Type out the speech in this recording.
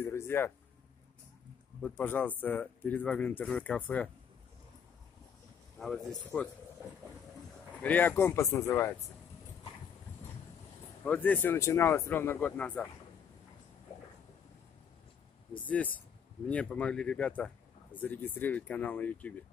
Друзья, вот, пожалуйста, перед вами интернет-кафе. А вот здесь вход. Риа Компас называется. Вот здесь все начиналось ровно год назад. Здесь мне помогли ребята зарегистрировать канал на YouTube.